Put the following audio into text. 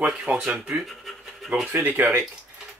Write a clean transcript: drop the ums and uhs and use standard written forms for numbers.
Quoi qui fonctionne plus, l'autre fil est correct.